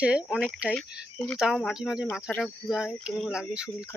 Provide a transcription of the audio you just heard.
অনেকটাই, কিন্তু তাও মাঝে মাঝে মাথাটা ঘুরায়, কেমন লাগে, শরীর খারাপ।